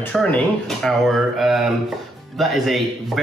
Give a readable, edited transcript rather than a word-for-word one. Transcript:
Turning our, that is a